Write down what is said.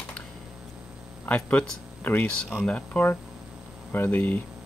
I've put grease on that part where the